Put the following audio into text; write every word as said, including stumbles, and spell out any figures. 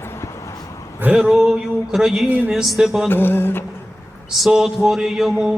Герою України Степану, сотвори йому.